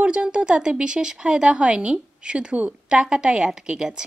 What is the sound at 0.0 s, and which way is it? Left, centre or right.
A woman's voice, right.